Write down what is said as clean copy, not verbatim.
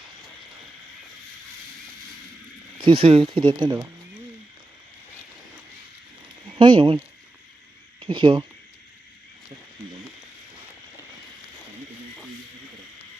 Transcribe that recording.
ซื่อๆที่เด็ดนั่นเหรอ เฮ้ยอย่างมัน เขียว